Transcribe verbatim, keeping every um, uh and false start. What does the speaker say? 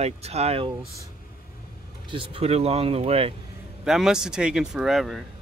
Like tiles just put along the way. That must have taken forever.